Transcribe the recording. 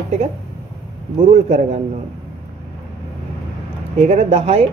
එක බුරුල් කරගන්න ඕන. ඒකට 10.